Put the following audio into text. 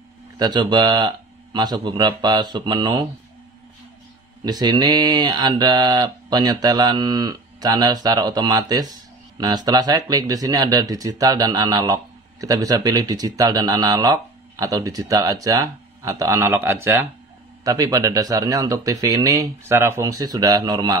Kita coba masuk beberapa submenu. Di sini ada penyetelan channel secara otomatis. Nah, setelah saya klik di sini ada digital dan analog. Kita bisa pilih digital dan analog, atau digital aja, atau analog aja. Tapi pada dasarnya untuk TV ini secara fungsi sudah normal.